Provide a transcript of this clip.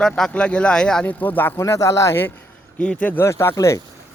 टाकला गेला आहे आणि तो दाखवण्यात आला आहे की इथे गज टाकले.